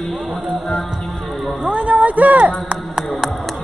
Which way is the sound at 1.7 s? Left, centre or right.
Right.